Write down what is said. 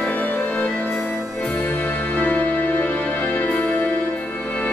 (no speech)